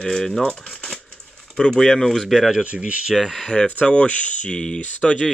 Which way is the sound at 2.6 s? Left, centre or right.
Right.